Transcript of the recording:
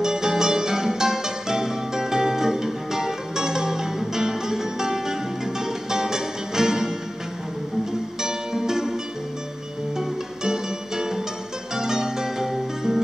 (no speech)